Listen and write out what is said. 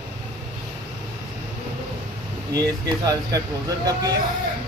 ये इसके साथ इसका ट्राउज़र का पीस।